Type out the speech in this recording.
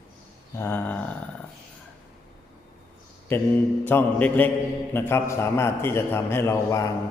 เป็นช่องเล็กๆนะครับ สามารถที่จะทำให้เราวาง